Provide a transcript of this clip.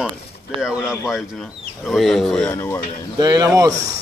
Man, they are all vibes, you know. Real, fire and the warrior, you know. They must.